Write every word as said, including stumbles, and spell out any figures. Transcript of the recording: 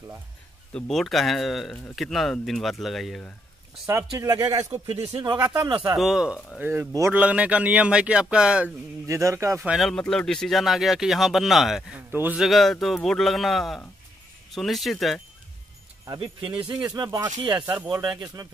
तो बोर्ड का है, कितना दिन बाद लगाइएगा? सब चीज लगेगा, इसको फिनिशिंग होगा तब ना सर। तो बोर्ड लगने का नियम है कि आपका जिधर का फाइनल मतलब डिसीजन आ गया कि यहाँ बनना है तो उस जगह तो बोर्ड लगना सुनिश्चित है। अभी फिनिशिंग इसमें बाकी है सर, बोल रहे हैं कि इसमें।